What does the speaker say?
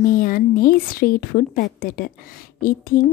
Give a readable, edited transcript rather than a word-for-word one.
මේ යන්නේ street food පැත්තට. ඉතින්.